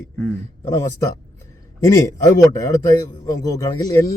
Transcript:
അതാണ് അവസ്ഥ. ഇനി അത് പോട്ടെ, അടുത്ത നമുക്ക് നോക്കുകയാണെങ്കിൽ.